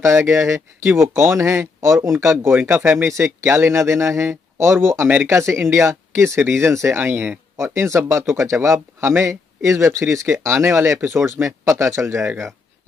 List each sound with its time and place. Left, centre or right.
0.0 s speech: right
2.6 s speech: right
5.3 s speech: right